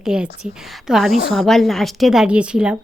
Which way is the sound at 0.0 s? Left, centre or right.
Centre.